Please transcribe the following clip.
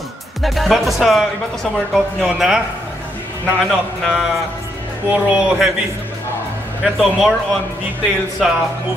Iba to sa workout nyo na puro heavy. Ito, more on detail sa.